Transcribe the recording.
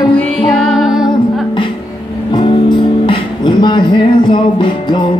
We are. When my hair's all but gone.